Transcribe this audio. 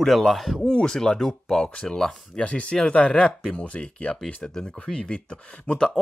Uusilla duppauksilla. Ja siis siellä on jotain räppimusiikkia pistetty, niin kuin hyi vittu. Mutta.